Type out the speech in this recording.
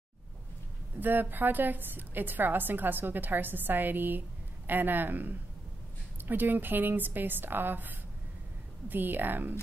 The project, it's for Austin Classical Guitar Society, and we're doing paintings based off the